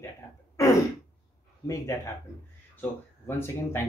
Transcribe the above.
That happen. Make that happen. So once again, thank.